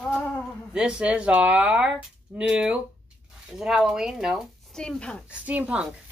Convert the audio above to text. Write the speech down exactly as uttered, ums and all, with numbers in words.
This is our new, is it Halloween? No. Steampunk. Steampunk.